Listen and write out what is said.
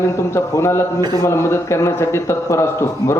तुमचा फोन आला तर मी तुम्हाला मदत करण्यासाठी तत्पर असतो, बरोबर.